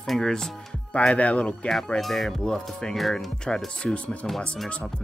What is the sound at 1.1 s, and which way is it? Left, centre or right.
Speech, left.